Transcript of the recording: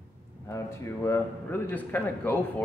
How to really just kind of go for